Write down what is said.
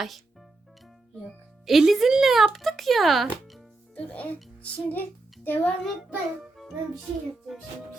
Yok. Elizinle yaptık ya. Dur şimdi devam et, ben bir şey yapacağım şimdi.